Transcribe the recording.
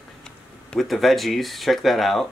With the veggies, check that out.